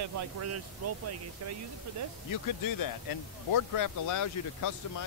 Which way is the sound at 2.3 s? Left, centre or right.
Left.